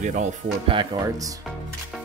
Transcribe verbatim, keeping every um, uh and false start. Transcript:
Get all four pack arts.